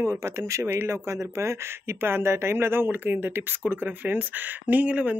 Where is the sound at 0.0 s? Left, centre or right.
Right.